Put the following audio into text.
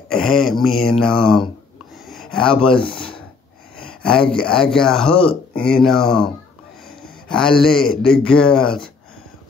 Had me and I got hooked, and I let the girls.